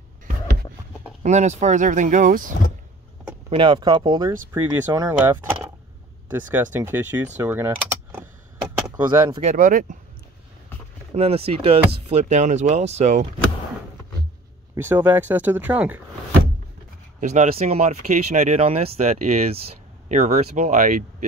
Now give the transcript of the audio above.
And then as far as everything goes, we now have cup holders. Previous owner left disgusting tissues, so we're gonna close that and forget about it. And then the seat does flip down as well, so we still have access to the trunk. There's not a single modification I did on this that is irreversible. I